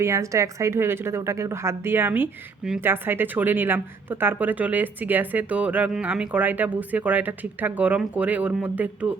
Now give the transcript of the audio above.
পেঁয়াজটা এক সাইড হয়ে গেছিলো, তো ওটাকে একটু হাত দিয়ে আমি চার সাইডে ছড়ে নিলাম। তো তারপরে চলে এসেছি গ্যাসে। তো আমি কড়াইটা বসিয়ে কড়াইটা ঠিকঠাক গরম করে ওর মধ্যে একটু।